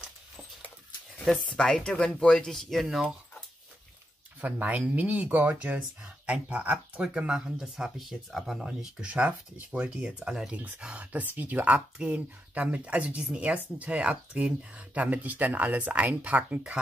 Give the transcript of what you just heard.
Des Weiteren wollte ich ihr noch von meinen Mini-Gorgeous ein paar Abdrücke machen. Das habe ich jetzt aber noch nicht geschafft. Ich wollte jetzt allerdings das Video abdrehen, damit, also diesen ersten Teil abdrehen, damit ich dann alles einpacken kann.